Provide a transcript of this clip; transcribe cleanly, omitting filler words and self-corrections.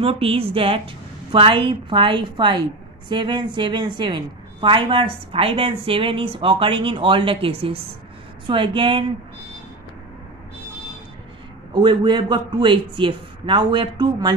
Notice that 5 5 5 7 7 7 5 and 7 is occurring in all the cases. So again we have got 2 HCF. Now we have to